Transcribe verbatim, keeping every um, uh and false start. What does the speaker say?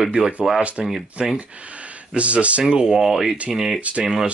It'd be like the last thing you'd think. This is a single wall eighteen eight stainless.